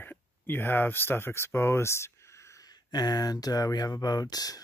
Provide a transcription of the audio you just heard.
You have stuff exposed, and we have about